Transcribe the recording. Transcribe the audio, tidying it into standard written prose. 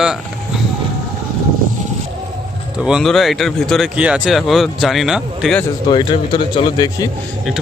তো বন্ধুরা, এটার ভিতরে কি আছে এখন জানি না, ঠিক আছে? তো এটার ভিতরে চলো দেখি একটু।